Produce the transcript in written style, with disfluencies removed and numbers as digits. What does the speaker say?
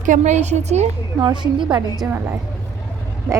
আজকে আমরা এসেছি নরসিংদী বাণিজ্য মেলায়।